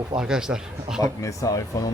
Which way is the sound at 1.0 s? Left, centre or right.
Left.